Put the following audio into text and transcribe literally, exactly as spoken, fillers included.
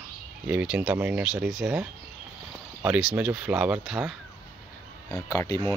ये भी चिंतामणि नर्सरी से है। और इसमें जो फ्लावर था काटीमोन।